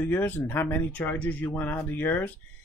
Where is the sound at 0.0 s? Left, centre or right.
Left.